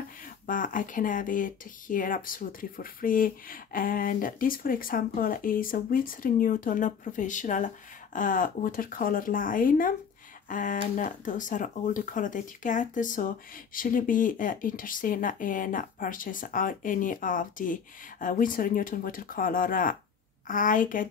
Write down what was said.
but I can have it here absolutely for free. And this, for example, is a Winsor Newton professional watercolor line, and those are all the color that you get. So should you be interested in purchase any of the Winsor Newton watercolor, I get